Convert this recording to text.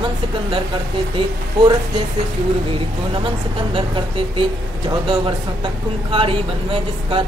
सिकंदर करते थे। पोरस जैसे शूरवीर को नमन सिकंदर करते थे। 14 वर्षों तक खूंखारी वन में जिसका।